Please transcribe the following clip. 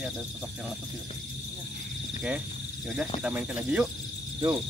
Ada sosok yang masuk gitu. Oke, yaudah kita mainkan aja yuk. Yuk.